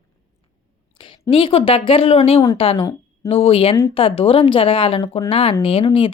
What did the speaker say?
నీకు దగ్గరలోనే ఉంటాను. నువ్వు ఎంత దూరం జరగాలనుకున్నా నేను నీ